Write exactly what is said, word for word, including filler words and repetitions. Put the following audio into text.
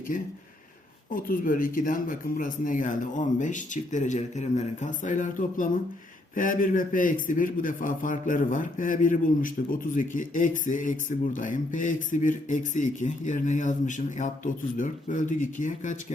iki. otuz bölü ikiden bakın burası ne geldi? on beş. Çift dereceli terimlerin katsayılar toplamı. P bir ve P eksi bir bu defa farkları var. P biri bulmuştuk otuz iki eksi eksi buradayım. P eksi bir eksi iki yerine yazmışım, yaptı otuz dört. Böldük ikiye kaç geldi?